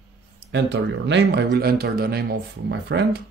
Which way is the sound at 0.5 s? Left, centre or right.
Right.